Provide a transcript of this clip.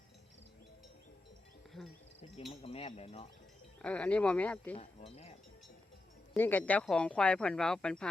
ที่จริงมันก็แมบเลยเนาะ เออ อันนี้บ่แม่ติ ฮะบ่แมบ นี่ก็เจ้าของควายเพิ่นเว้าเป็นพา